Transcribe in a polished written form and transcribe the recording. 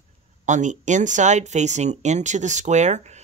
On the inside facing into the square.